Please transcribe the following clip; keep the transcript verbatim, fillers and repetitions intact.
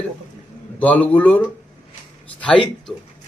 দলগুলোর স্থায়িত্ব।